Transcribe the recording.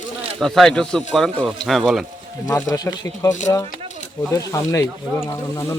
চাচা একটু চুপ করেন তো। হ্যাঁ বলেন। মাদ্রাসার শিক্ষকরা ওদের সামনেই এবং অন্যান্য।